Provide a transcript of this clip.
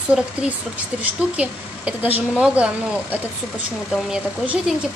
43-44 штуки. Это даже много, но этот суп почему-то у меня такой жиденький.